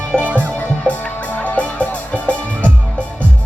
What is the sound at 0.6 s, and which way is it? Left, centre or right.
Music, left.